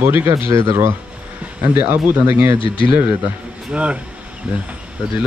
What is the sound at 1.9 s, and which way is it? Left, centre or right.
Speech, right.